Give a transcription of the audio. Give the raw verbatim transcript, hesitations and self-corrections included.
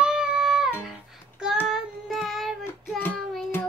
Gone, never going.